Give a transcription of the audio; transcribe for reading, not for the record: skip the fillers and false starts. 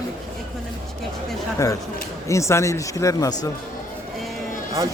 Ekonomik gerçekten şartlar çok zor. İnsani ilişkiler nasıl?